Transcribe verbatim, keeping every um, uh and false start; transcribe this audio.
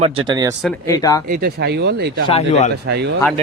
যেটা নিয়ে আসছেন এটা এটা শাহিওয়াল, এটা শাহিওয়াল। একটা শাহিওয়াল। হান্ড্রেড।